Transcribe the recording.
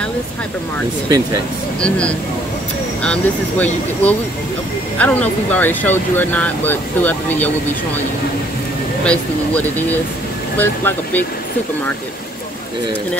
Alice Hypermarket. In Spintex. This is where you get, well, I don't know if we've already showed you or not, but throughout the video we'll be showing you basically what it is. But it's like a big supermarket. Yeah. And it